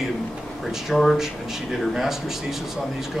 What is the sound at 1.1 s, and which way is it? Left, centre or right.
Speech, centre.